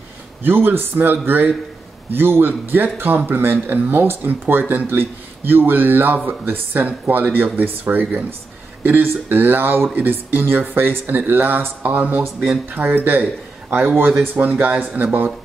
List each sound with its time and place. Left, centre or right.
0.4 s speech: right
14.3 s speech: right